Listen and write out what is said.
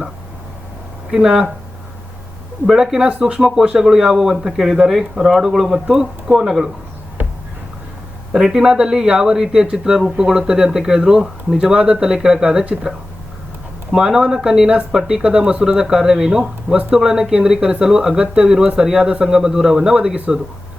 ಇನ್ನು ಬೆಳಕಿನ ಸೂಕ್ಷ್ಮ ಕೋಶಗಳು ಯಾವುವು ಅಂತ ಕೇಳಿದರೆ ರಾಡುಗಳು ಮತ್ತು ಕೋನಗಳು. ರೆಟಿನಾದಲ್ಲಿ ಯಾವ ರೀತಿಯ ಚಿತ್ರ ರೂಪುಗೊಳ್ಳುತ್ತದೆ ಅಂತ ಕೇಳಿದ್ರು, ನಿಜವಾದ ತಲೆ ಕೆಳಕಾದ ಚಿತ್ರ. ಮಾನವನ ಕಣ್ಣಿನ ಸ್ಫಟಿಕದ ಮಸೂರದ ಕಾರ್ಯವೇನು? ವಸ್ತುಗಳನ್ನು ಕೇಂದ್ರೀಕರಿಸಲು ಅಗತ್ಯವಿರುವ ಸರಿಯಾದ ಸಂಗಮ ದೂರವನ್ನು ಒದಗಿಸುವುದು.